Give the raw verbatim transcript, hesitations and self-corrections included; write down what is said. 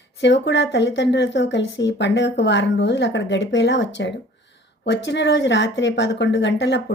శివ కూడా తల్లిదండ్రులతో కలిసి పండుగకు వారం రోజులు అక్కడ గడిపేలా వచ్చాడు. వచ్చిన రోజు రాత్రి పదకొండు గంటలప్పుడు.